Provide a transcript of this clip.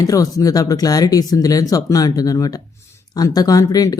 సాయంత్రం వస్తుంది కదా, అప్పుడు క్లారిటీ ఇస్తుంది అని స్వప్న అంటుంది అనమాట. అంత కాన్ఫిడెంట్.